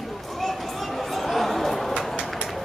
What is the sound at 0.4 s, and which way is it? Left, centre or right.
Chatter, centre.